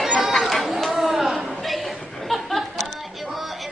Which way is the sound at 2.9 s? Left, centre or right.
Centre.